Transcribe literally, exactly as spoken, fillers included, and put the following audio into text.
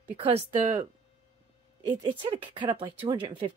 Because the it, it said it could cut up like two hundred fifty.